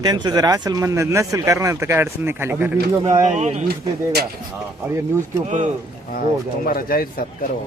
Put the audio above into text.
त्यांचं जर असेल म्हणणं नसेल करणार तर काय अडचण नाही खाली करायला. अभी वीडियो में आया, ये न्यूज पे देगा और ये न्यूज के ऊपर वो हो जाएगा. तुम्हारा जाहिर साथ करो.